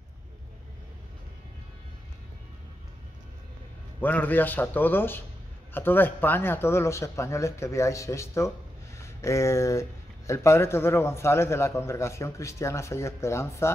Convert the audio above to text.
Buenos días a todos, a toda España, a todos los españoles que veáis esto. El Padre Teodoro González de la Congregación Cristiana Fe y Esperanza.